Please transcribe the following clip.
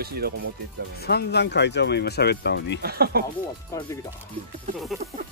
味しいとこ持って行ったのに。散々会長も今喋ったのに。顎が疲れてきた。